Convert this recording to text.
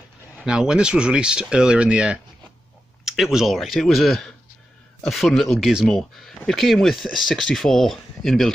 Now, when this was released earlier in the year, it was alright. It was a fun little gizmo. It came with 64 inbuilt